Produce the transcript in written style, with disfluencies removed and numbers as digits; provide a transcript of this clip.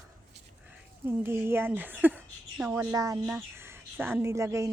Hindi yan. Nawala na. Saan nilagay?